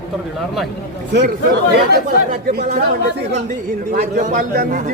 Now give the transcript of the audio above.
उत्तर देणार नाही. राज्यपालांनी हिंदी राज्यपालांनी.